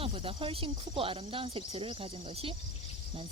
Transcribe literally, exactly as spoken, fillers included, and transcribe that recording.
보다 훨씬 크고 아름다운 색채를 가진 것이.